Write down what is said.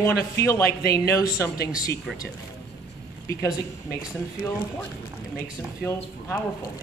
Want to feel like they know something secretive because it makes them feel important. It makes them feel powerful.